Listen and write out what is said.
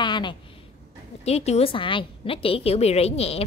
Nè, chứ chưa xài, nó chỉ kiểu bị rỉ nhẹ.